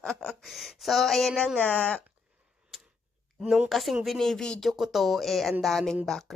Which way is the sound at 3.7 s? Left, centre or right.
Centre.